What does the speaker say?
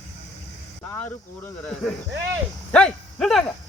Sir போடுங்கிறாரு. ஏய் நின்றாங்க.